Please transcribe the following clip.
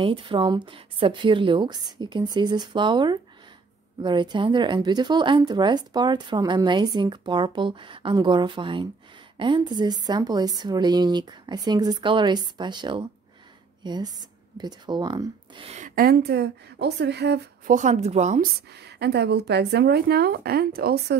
Made from Sapfir Lux. You can see this flower, very tender and beautiful, and rest part from amazing purple Angora fine. And this sample is really unique. I think this color is special. Yes, beautiful one. And also we have 400 grams, and I will pack them right now. And also